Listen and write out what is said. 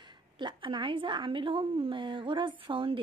لا أنا عايزه اعملهم غرز foundation.